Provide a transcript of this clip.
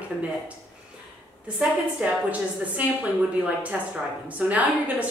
Commit. The second step, which is the sampling, would be like test driving. So now you're going to